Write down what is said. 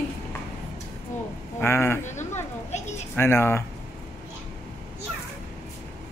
Oh, Ah. Ano naman, oh. Ano?